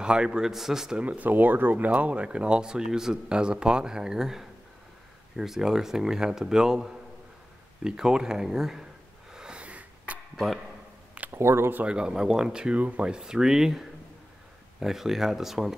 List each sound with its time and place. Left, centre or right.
0.0 s speech: centre
1.0 s speech: right; by 8.8 s centre
9.3 s a sound: centre
10.3 s speech: centre
11.3 s speech: right
11.8 s speech: centre